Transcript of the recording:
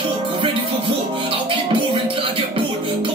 Talk, ready for war. I'll keep boring till I get bored.